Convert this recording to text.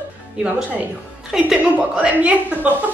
Y vamos a ello. Ay, tengo un poco de miedo.